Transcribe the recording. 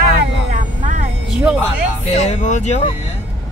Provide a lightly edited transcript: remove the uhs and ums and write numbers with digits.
A la madre. Yo. ¿Qué vos yo?